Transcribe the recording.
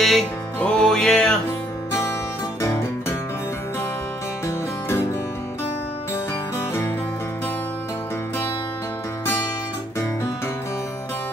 Oh yeah.